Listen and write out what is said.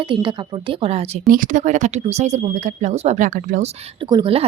তিনটা কাপড় দিয়ে করা আছে। নেক্সট দেখো, এটা 32 সাইজের বোম্বে কাট ব্লাউজ বা ব্রা কাট ব্লাউজ, গোল গলা।